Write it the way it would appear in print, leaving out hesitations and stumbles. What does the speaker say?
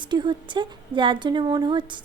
হচ্ছে, যার জন্য মনে হচ্ছে।